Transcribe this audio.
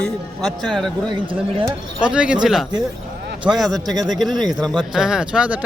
বাচ্চা একটা ঘোড়া কিনছিলাম এটা। কত দিয়ে কিনছিলা? 6000 টাকা দিয়ে কিনে নিয়ে গেছিলাম বাচ্চা। হ্যাঁ হ্যাঁ, 6000।